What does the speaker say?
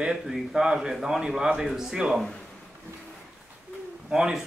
Svetu i kaže da oni vladaju silom. Oni su